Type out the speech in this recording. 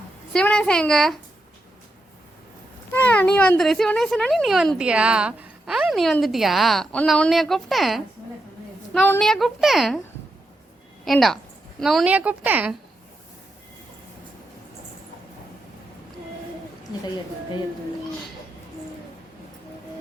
சிவனேசன் எங்க? ஆ, நீ வந்துரு. சிவனேசனே, நீ வந்துட்டியா? ஆ, நீ வந்துட்டியா? உன்னையா கூப்பிட்டேன்? நான் உன்னையா கூப்பிட்டேன்? ஏண்டா, நான் உன்னையா கூப்பிட்டேன்? நீ கையெடுத்து கையெடுத்து.